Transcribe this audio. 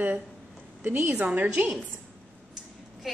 the knees on their jeans. Okay,